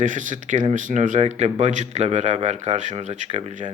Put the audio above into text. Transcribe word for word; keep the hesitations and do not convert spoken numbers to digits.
Deficit kelimesinin özellikle budget'la beraber karşımıza çıkabileceğini.